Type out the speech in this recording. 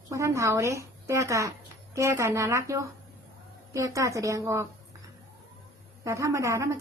บ่ทันเฒ่าเด้แต่กะแกก็น่ารักอยู่ แกกล้าแสดงออก แต่ธรรมดาธรรม